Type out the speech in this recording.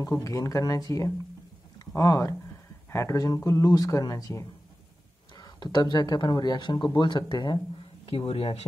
को गेन करना चाहिए और हाइड्रोजन को लूज करना चाहिए, तो तब जाके अपन वो रिएक्शन को बोल सकते हैं कि वो रिएक्शन।